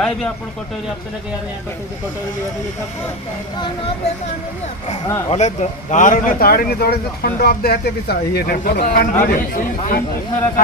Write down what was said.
भी आपण कटोरी आपल्याला यार यहाँ कटोरी लिया तो ये सब। हाँ। बोले दारू ने ताड़ी ने जोड़े तो खंडो आप देते बिचा ये ने बोलो खान।